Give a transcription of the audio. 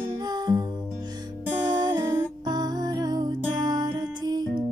Balang araw darating.